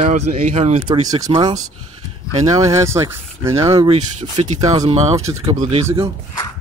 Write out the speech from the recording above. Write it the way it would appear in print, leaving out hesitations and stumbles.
836 miles, and now it has like, and now it reached 50,000 miles just a couple of days ago.